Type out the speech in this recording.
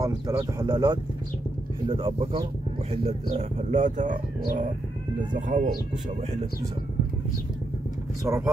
عن ثلاثة حلالات، حلة أبو بكر وحلة فلاتة وحلة زخاوة وكسا وحلة كسا. صرفات.